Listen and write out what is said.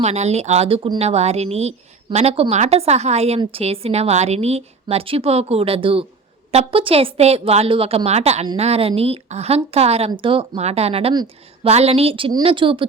మనల్ని ఆదుకున్న వారిని, మనకు మాట సహాయం చేసిన వారిని మర్చిపోకూడదు. తప్పు చేస్తే వాళ్ళు ఒక మాట అన్నారని అహంకారంతో మాట అనడం, వాళ్ళని చిన్న చూపు.